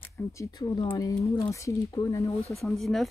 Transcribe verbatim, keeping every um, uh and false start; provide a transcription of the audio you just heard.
Un petit tour dans les moules en silicone, un euro soixante-dix-neuf.